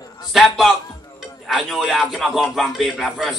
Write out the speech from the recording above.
Step up. I New York him a come from, people. First.